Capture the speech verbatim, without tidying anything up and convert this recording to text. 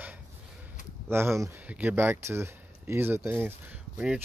Let him get back to ease of things. When you're